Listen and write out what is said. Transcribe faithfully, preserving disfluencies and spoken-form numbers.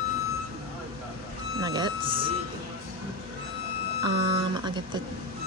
Nuggets. Um, I'll get the